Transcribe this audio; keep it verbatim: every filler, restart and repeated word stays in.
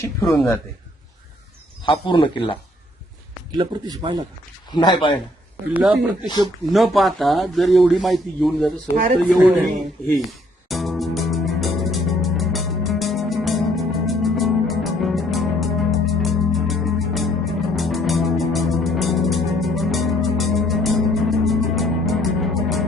फिरून जाते. हा पूर्ण किल्ला. किल्ला प्रत्यक्ष पाहिला का? नाही पाहिला. किल्ला प्रत्यक्ष न पाहता जर एवढी माहिती घेऊन जात असेल तर एवढी हे.